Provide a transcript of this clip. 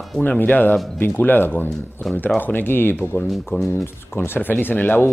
Una mirada vinculada con el trabajo en equipo, con ser feliz en el laburo.